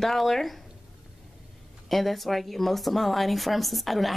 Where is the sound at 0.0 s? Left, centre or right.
Centre.